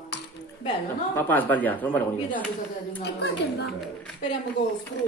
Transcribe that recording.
Bello, no? Papà ha sbagliato, non vale con io. Io devo cosa di una. Speriamo che.